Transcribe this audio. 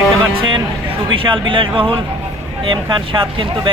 দেখতে পাচ্ছেন সুবিশাল বিলাসবহুল এম খান 7 কিন্তু।